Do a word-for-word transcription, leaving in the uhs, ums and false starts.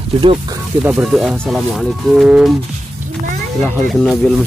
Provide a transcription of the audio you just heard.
Duduk, kita berdoa. Assalamualaikum. Ila hadratin Nabi.